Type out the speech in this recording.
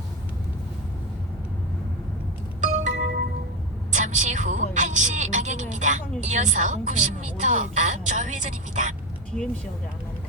잠시 후 1시 방향입니다. 이어서 90m 앞 좌회전입니다. DMC역에 안 한대.